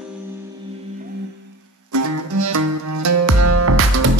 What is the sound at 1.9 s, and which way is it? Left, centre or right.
Music, right.